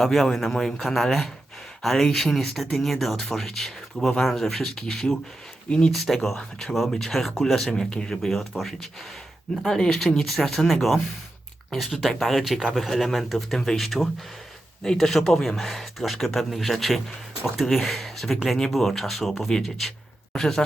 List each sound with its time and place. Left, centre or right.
0.0 s speech: centre
5.6 s speech: left
5.9 s speech: centre
7.7 s speech: centre
12.0 s speech: centre
13.6 s speech: centre
13.8 s speech: centre